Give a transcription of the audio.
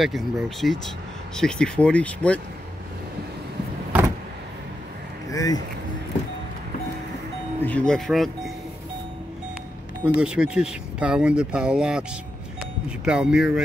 Second row seats, 60-40 split. Okay. Here's your left front window switches, power window, power locks. Here's your power mirror right.